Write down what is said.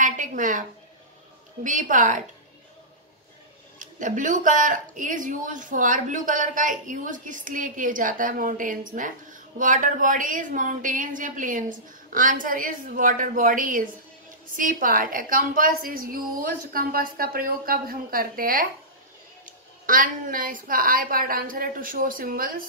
Map. B part, the blue colour is used for, blue colour का use किस लिए किया जाता है माउंटेन्स में? Water bodies, mountains या plains? Answer is water bodies. C part, a compass is used, compass का प्रयोग कब हम करते हैं? इसका I part answer है to show symbols.